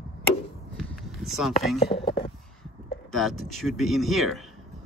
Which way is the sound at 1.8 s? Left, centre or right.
Centre.